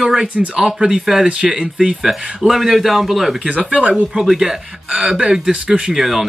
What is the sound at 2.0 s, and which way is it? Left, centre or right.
Speech, centre.